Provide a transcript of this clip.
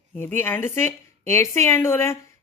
ये भी एंड से 8 से एंड हो रहा है।